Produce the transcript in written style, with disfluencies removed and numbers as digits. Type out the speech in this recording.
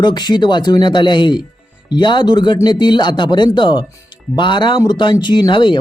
सुरक्षित वाचविण्यात आले आहे. या दुर्घटनेतील आतापर्यंत 12 मृतांची नावे.